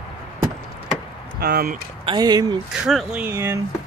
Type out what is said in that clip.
I'm currently in